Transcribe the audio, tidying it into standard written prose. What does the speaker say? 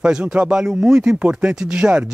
Faz um trabalho muito importante de jardim.